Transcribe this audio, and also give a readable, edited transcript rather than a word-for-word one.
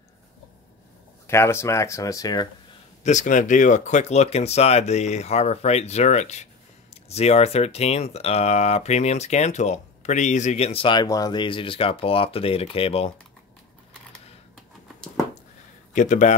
Catus Maximus here. Just going to do a quick look inside the Harbor Freight Zurich ZR13 premium scan tool. Pretty easy to get inside one of these. You just got to pull off the data cable. Get the battery.